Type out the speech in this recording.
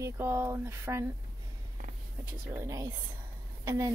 Vehicle in the front, which is really nice. And then